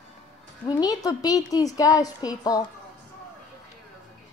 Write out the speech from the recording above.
We need to beat these guys, people.